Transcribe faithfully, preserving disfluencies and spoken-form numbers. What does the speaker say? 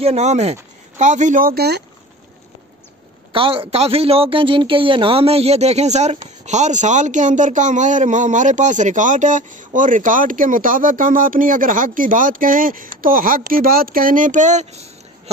ये नाम है, काफ़ी लोग हैं, का, काफ़ी लोग हैं जिनके ये नाम है। ये देखें सर, हर साल के अंदर का हमारे हमारे पास रिकॉर्ड है और रिकॉर्ड के मुताबिक हम अपनी अगर हक की बात कहें तो हक की बात कहने पे।